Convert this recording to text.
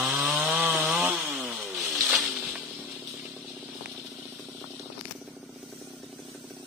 (no speech)